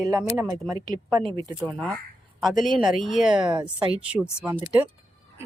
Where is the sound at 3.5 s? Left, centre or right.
Centre.